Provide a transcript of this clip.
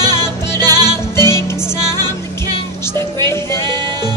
But I think it's time to catch that Greyhound.